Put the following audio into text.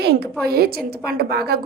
ఇంకిపోయి చింతపండు బాగా.